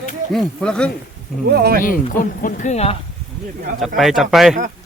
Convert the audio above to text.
คนละครึ่ง คนครึ่งเหรอ จัดไปจัดไป